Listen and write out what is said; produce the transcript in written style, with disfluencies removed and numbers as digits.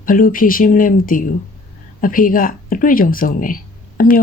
ဘလို့ဖြေရှင်းမလဲမသိဘူး။အဖေကအတွေ့အကြုံစုံတယ်အမျော်။